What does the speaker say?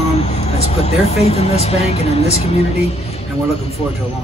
Has put their faith in this bank and in this community, and we're looking forward to a long